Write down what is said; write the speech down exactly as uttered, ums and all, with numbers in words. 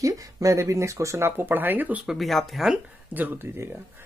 मैंने भी next question आपको पढ़ाएंगे तो उस पर भी आप ध्यान जरूर दीजिएगा।